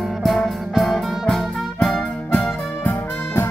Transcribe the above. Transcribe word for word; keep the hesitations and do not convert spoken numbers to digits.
(no speech)